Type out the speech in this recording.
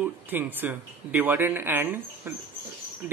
Things, dividend and.